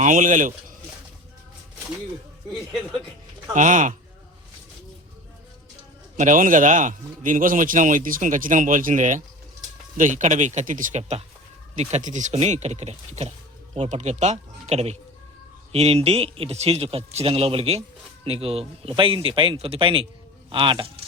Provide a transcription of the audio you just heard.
మామూలుగా లేవు. మరి అవును కదా, దీనికోసం వచ్చినాము, ఇది తీసుకుని ఖచ్చితంగా పోవాల్సిందే. ఇదో ఇక్కడ పోయి కత్తి తీసుకెప్తా, ఇది కత్తి తీసుకుని ఇక్కడ ఇక్కడ ఇక్కడ ఒకటి పట్టుకెప్తా, ఇక్కడ పోయి ఈ ఇంటి ఇటు చీజు ఖచ్చితంగా లోపలికి నీకు పై ఇంటి పైన కొద్ది పైన ఆట.